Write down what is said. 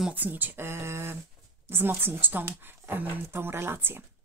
Wzmocnić tą relację.